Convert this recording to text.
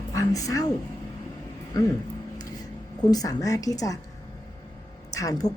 ความเศร้า คุณสามารถที่จะ ทานพวก